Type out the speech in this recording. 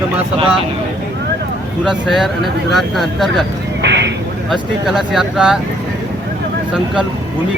મહાસભા સુરત શહેર અને ગુજરાતના અંતર્ગત અસ્થિ કલશ યાત્રા સંકલ્પ ભૂમિ.